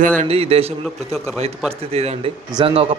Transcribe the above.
కదండి ఈ దేశంలో ప్రతి ఒక్క రైతు పరిస్థితి ఇదండి. నిజంగా ఒక.